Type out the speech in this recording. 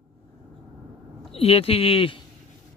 ये थी जी।